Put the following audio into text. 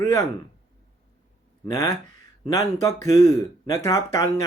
รื่อง นะนั่นก็คือนะครับการงาน